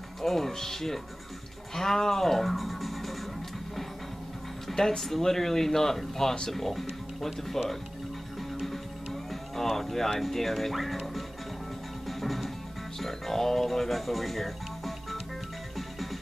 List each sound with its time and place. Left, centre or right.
0.2 s speech: centre
4.6 s speech: centre
8.5 s music: centre
12.1 s music: centre
13.0 s speech: centre